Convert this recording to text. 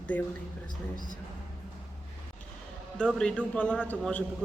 Дивний приснився. Добре, йду в палату, може.